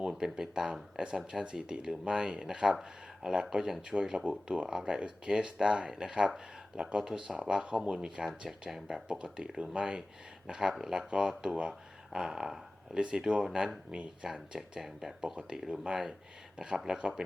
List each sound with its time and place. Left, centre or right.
0.0 s speech: centre
15.4 s speech: centre